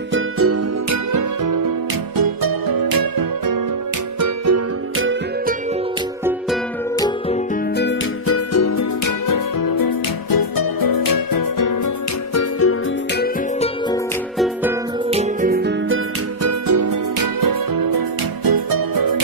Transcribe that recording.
(no speech)